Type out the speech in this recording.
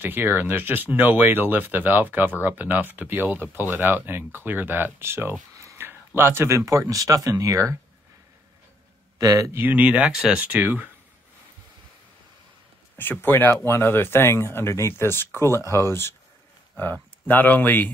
To here, and there's just no way to lift the valve cover up enough to be able to pull it out and clear that. So lots of important stuff in here that you need access to. I should point out one other thing underneath this coolant hose. Not only